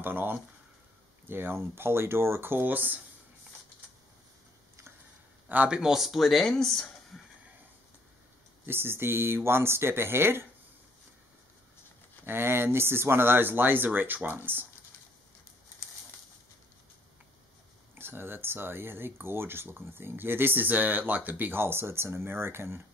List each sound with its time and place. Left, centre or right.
0.0 s speech: right
5.7 s speech: centre
8.6 s speech: right
12.3 s speech: right
17.9 s speech: right